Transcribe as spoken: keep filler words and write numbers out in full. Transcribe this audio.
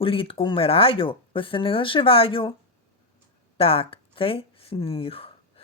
Улітку вмираю, восени оживаю. Так, це сніг.